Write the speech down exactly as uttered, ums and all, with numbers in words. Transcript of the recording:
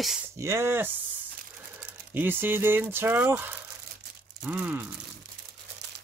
Yes. You see the intro? Hmm.